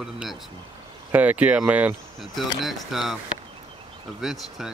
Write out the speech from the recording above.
For the next one. Heck yeah, man. Until next time, Adventure Tank.